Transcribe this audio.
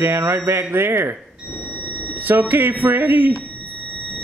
Down right back there. It's okay, Freddy.